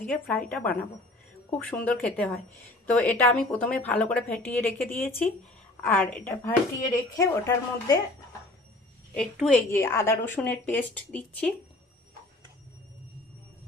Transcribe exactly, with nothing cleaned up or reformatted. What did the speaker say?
আজকে ফ্রাইটা বানাবো, খুব সুন্দর খেতে হয়। তো এটা আমি প্রথমে ভালো করে ফেটিয়ে রেখে দিয়েছি। আর এটা ফাটিয়ে রেখে ওটার মধ্যে একটু এগিয়ে আদা রসুনের পেস্ট দিচ্ছি।